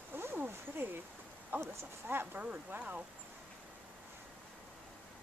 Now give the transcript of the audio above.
Ooh, pretty. Oh, that's a fat bird. Wow.